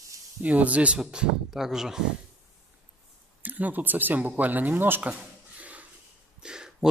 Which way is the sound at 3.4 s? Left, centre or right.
Right.